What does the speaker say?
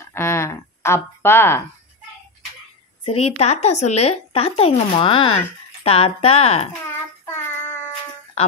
ஆ, அப்பா. சரி, தாத்தா சொல்லு. தாத்தா எங்கம்மா? தாத்தா.